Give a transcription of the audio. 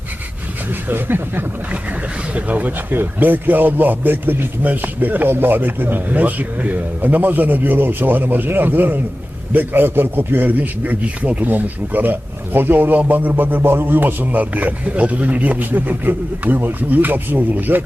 İşte kavga çıkıyor. Bekle Allah, bekle bitmez. Bekle Allah, bekle bitmez. Vakit diyor yani. Namaz zannediyor o sabah namazını arkadan önü. Bek ayakları kopuyor herifin, şimdi diz üstüne oturmamış bu kara. Hoca oradan bangır bangır bağırıyor uyumasınlar diye. Altında gülüyor bir gümbürtü. Uyuma, çünkü uyursa abdest bozulacak.